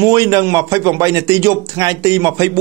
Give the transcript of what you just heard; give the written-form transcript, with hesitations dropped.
1:28 នាទីយប់ថ្ងៃទី